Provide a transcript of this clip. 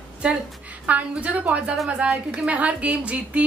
चल। एंड मुझे तो बहुत ज़्यादा मज़ा आया क्योंकि मैं हर गेम जीतती।